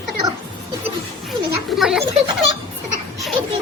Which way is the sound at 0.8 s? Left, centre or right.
Centre.